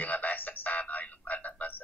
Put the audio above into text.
យើងអត់ដែលសិក្សាដោយលម្អិតបើ។